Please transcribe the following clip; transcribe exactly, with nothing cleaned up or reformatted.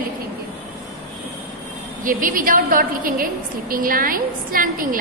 लिखेंगे। ये भी विदाउट डॉट लिखेंगे, sleeping line, slanting.